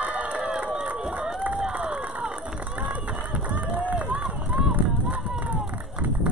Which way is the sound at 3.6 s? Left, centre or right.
Right.